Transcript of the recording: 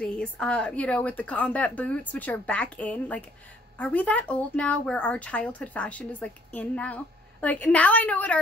Days, you know, with the combat boots, which are back in. Like, are we that old now where our childhood fashion is like in now? Like, now I know what our